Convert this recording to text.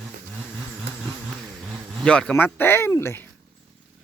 ยอดก็มาเต็มเลย